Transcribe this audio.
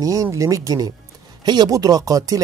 ل 100 جنيه. هي بودرة قاتلة.